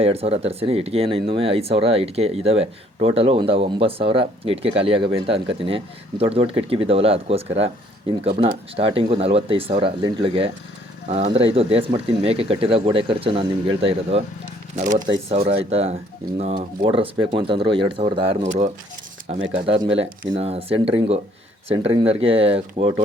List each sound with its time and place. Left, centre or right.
0.0 s speech: right
14.8 s speech: right
15.0 s speech: centre